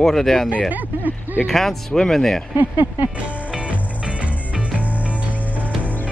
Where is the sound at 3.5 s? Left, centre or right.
Right.